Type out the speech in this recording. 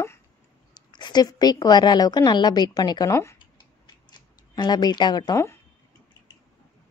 Stiff peak வர்ற அளவுக்கு நல்லா பீட் பண்ணிக்கணும். நல்லா பீட் ஆகட்டும்.